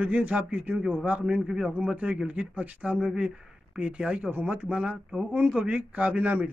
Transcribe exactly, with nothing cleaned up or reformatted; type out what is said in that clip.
साहब की चूँकि वफाक में उनकी भी हुकूमत है, गिलगित पाकिस्तान में भी P T I की हुकूमत बना तो उनको भी काबीना मिली।